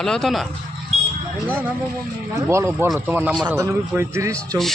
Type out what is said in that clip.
ভালো হতো না? বলো বলো, তোমার নাম্বারটা বলো। 97 35।